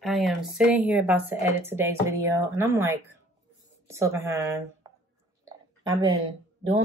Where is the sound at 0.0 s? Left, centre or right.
Centre.